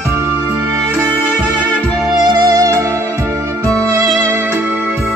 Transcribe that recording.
(no speech)